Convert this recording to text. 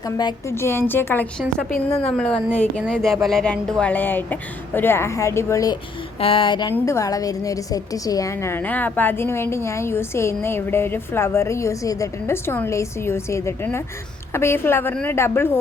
Welcome back to J&J Collections. അപ്പോൾ ഇന്ന് നമ്മൾ വന്നിരിക്കുന്നത് ഇതേപോലെ രണ്ട് വളയായിട്ട് ഒരു അടിപൊളി രണ്ട് വള വരുന്ന ഒരു സെറ്റ് ചെയ്യാനാണ്. അപ്പോൾ അതിന് വേണ്ടി ഞാൻ യൂസ് ചെയ്യുന്ന ഇവിടെ ഒരു ഫ്ലവർ യൂസ് ചെയ്തിട്ടുണ്ട്, stone lace use ചെയ്തിട്ടുണ്ട്. അപ്പോൾ ഈ ഫ്ലവറിന് ഡബിൾ